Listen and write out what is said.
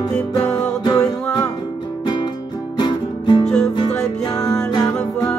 Bordeaux et noir. Je voudrais bien la revoir.